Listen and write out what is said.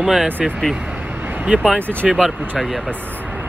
है सेफ्टी, ये 5 से 6 बार पूछा गया बस।